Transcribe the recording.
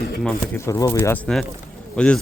Tu mam takie perłowe, jasne. Bo jest.